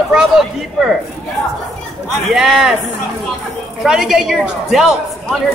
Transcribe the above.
Bravo deeper. Yes. Try to get your delts on her.